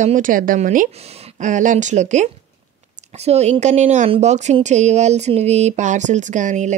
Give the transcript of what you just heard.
చేద్దామని లంచ్లోకి. సో ఇంకా నేను అన్బాక్సింగ్ చేయవలసినవి పార్సిల్స్ కానీ.